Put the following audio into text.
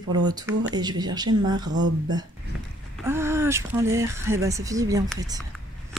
Pour le retour et je vais chercher ma robe. Ah, je prends l'air. Eh ben, ça fait du bien en fait.